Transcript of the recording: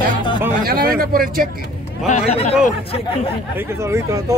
Mañana venga por el cheque. Vamos ahí con todo. Hay que saluditos a todos.